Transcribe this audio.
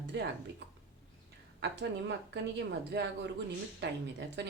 ಮದುವೆ ಆಗಬೇಕು, ಅಥವಾ ನಿಮ್ಮ ಅಕ್ಕನಿಗೆ ಮದುವೆ ಆಗೋವರೆಗೂ ನಿಮಗೆ ಟೈಮ್ ಇದೆ, ಅಥವಾ.